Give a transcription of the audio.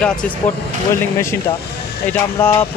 আছে spot welding মেশিনটা, এটা আমরা।